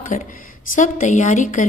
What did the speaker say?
कर सब तैयारी कर।